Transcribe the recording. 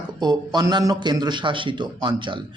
ও অন্যান্য কেন্দ্রশাসিত অঞ্চল।